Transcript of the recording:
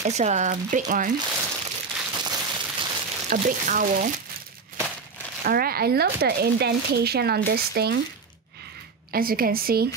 It's a big one. A big owl. Alright, I love the indentation on this thing, as you can see.